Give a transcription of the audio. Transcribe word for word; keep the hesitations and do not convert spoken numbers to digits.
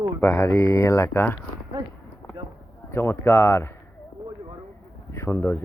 পাহাড়ি এলাকা, চমৎকার সৌন্দর্য।